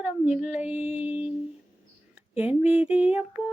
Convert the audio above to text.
இல்லை. என் விதி.